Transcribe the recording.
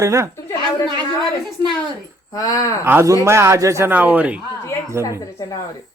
आहे ना? तुमच्या नवऱ्याच्या नावावर आहे. आजोबाच्याच नावावर आहे. हा. अजून माझ्या आजाच्या नावावर आहे यांच्या जमीन. सासऱ्याच्या नावावर आहे.